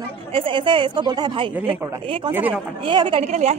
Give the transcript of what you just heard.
ऐसे ऐसे इसको बोलता है भाई। ये भी नहीं पड़ रहा है। ये कौन सा है? ये अभी करने के लिए लिया।